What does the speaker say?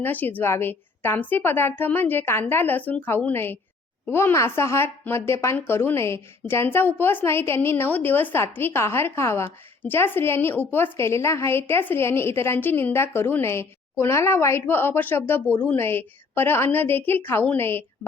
न शिजवावे. तामसी पदार्थ म्हणजे कांदा, लसूण खाऊ नये व मांसाहार, मद्यपान करू नये. ज्यांचा उपवास नाही त्यांनी 9 दिवस सात्विक आहार खावा. ज्या स्त्रियांनी उपवास केलेला आहे त्या स्त्रियांनी इतरांची निंदा करू नये. कोणाला वाईट व अपशब्द बोलू नये. परअन्न देखील खाऊ नये.